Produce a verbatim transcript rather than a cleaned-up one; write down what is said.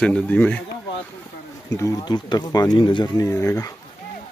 नदी में दूर दूर तक पानी नज़र नहीं आएगा।